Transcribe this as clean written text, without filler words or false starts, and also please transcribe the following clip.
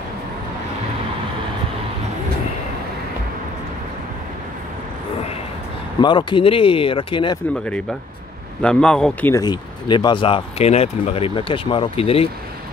Maroquinerie راه كاينه في المغرب، la maroquinerie، les bazars كاينه في المغرب، ما كاش maroquinerie.